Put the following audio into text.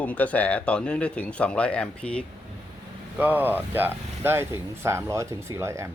คุมกระแสต่อเนื่องได้ถึง 200 แอมป์ peak ก็จะได้ถึง 300 ถึง 400 แอมป์